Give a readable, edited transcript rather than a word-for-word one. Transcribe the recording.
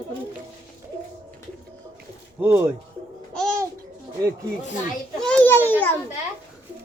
ওই এ কি কি?